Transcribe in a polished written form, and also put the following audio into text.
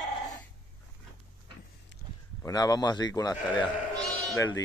Pues nada, vamos a seguir con las tareas del día.